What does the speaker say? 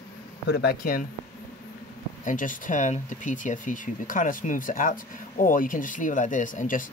Put it back in and just turn the PTFE tube. It kind of smooths it out, or you can just leave it like this and just